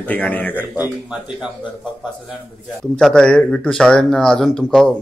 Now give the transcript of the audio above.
Painting आनी हें करपाक. पेंटींग, माती काम करपाक 5 जाण भुरगे. तुमच्या आतां हे विटू शाळेन अजून तुमकां.